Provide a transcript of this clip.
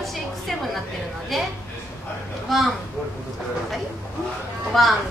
6、7になってるので、 one、はい、 one。